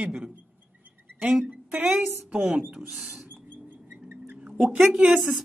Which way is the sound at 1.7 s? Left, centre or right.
Right.